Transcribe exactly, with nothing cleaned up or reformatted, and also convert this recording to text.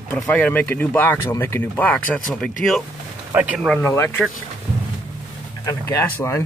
But if I gotta make a new box, I'll make a new box. That's no big deal. I can run an electric and a gas line.